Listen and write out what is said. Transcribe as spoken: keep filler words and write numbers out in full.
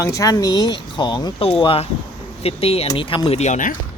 ฟังก์ชันนี้ของตัว City อันนี้ทำมือเดียวนะ